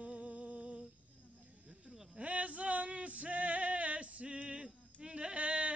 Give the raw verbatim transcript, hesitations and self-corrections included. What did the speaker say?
Ezan sesi.